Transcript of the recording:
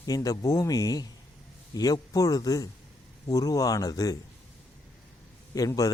இந்த பூமி எப்பொழுது உருவானது என்பதை.